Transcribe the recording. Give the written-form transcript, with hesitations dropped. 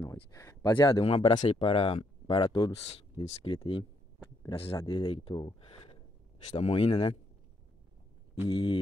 Nós. Rapaziada, um abraço aí para todos inscritos aí. Graças a Deus aí que estamos indo, né? E.